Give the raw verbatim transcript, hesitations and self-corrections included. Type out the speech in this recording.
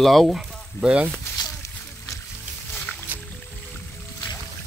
El agua, vean.